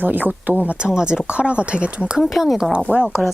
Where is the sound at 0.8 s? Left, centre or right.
Centre.